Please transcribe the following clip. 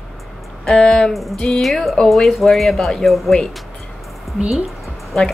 Do you always worry about your weight? Me? Like,